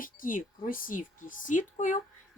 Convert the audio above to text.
Легкі кросівки з сіткою.